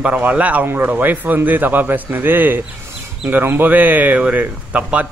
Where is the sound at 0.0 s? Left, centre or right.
Centre.